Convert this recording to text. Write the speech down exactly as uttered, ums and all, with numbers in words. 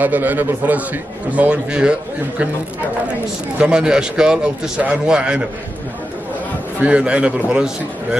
هذا العنب الفرنسي الموين فيها يمكن ثمانية أشكال أو تسع أنواع عنب. في العنب الفرنسي.